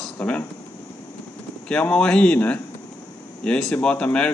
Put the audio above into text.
Tá vendo? Que é uma URI, né? E aí você bota Mary.